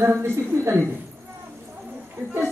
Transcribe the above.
घरातले शिकतील का नाही ते? तितकेच.